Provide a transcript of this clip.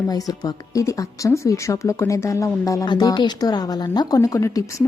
మైసూర్ పాక్. ఇది అచ్చం sweet shop లో కొనేదానిలా ఉండాలన్నా, అదే టేస్ట్ తో రావాలన్నా కొన్ని కొన్ని టిప్స్ ని.